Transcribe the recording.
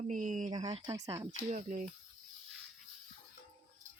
มีนะคะ ทั้งสามเชือกเลย